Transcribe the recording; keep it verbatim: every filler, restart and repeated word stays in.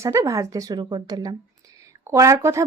সাথে ভাজতে শুরু করে দিলাম। কড়ার কথা।